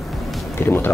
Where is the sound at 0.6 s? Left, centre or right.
Left.